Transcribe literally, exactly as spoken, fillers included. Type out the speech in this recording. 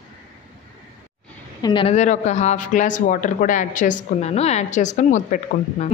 And another ఒక half glass water కూడా add చేసుకున్నాను. యాడ్ చేసుకొని మూత పెట్టుకుంటున్నాను.